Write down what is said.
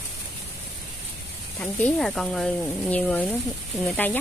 Thậm chí là còn nhiều người người ta dắt.